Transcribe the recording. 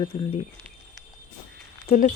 తులసి.